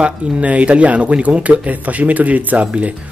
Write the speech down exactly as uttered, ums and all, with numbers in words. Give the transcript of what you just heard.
In italiano, quindi comunque è facilmente utilizzabile.